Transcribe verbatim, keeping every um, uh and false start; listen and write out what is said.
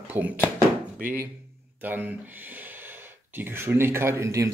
Punkt B, dann die Geschwindigkeit, indem